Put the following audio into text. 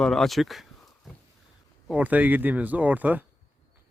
Açık. Ortaya girdiğimizde orta.